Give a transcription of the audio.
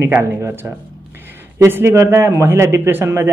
निकाल्ने गर्छ। यसले गर्दा महिला डिप्रेसनमा।